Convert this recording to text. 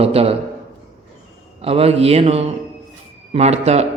ಅವಾಗ ಏನು ಮಾಡ್ತಾ.